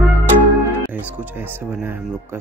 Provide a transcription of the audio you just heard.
Guys कुछ ऐसा बना है हम लोग का।